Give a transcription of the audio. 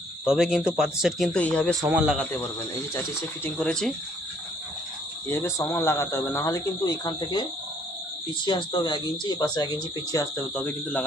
তবে কিন্তু পাতি সেট কিন্তু এইভাবে সমান লাগাতে পারবেন। এই যে চ্যাসিসে ফিটিং করেছি, এইভাবে সমান লাগাতে হবে, নাহলে কিন্তু এখান থেকে পিছিয়ে আসতে হবে 1 ইঞ্চি, এ পাশে 1 ইঞ্চি পিছিয়ে আসতে হবে, তবে কিন্তু লাগা।